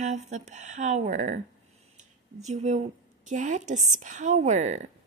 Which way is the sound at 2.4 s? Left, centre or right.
Right.